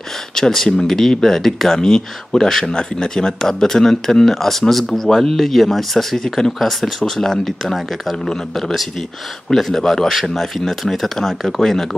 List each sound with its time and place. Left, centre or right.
0.3 s speech: centre